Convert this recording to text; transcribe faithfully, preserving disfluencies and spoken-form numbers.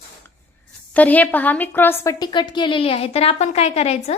तर हे पहा, मी क्रॉसपट्टी कट केलेली आहे. तर आपण काय करायचं?